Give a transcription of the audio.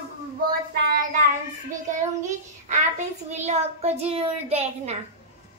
बहुत सारा डांस भी करूंगी। आप इस व्लॉग को जरूर देखना।